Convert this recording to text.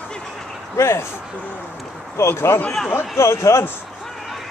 Ref! Go on, Con. Go on, Con.